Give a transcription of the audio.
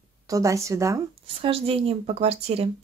туда-сюда с хождением по квартире.